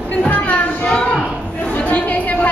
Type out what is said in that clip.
跟他吗？我提前先拍。